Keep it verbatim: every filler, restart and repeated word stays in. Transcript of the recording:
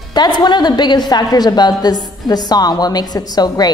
That's one of the biggest factors about this, this song, what makes it so great.